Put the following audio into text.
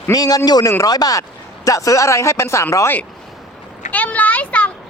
มีเงินอยู่ 100 บาท จะซื้ออะไรให้เป็น 300 M100 2